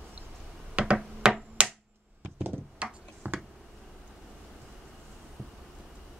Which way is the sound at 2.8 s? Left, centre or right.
Right.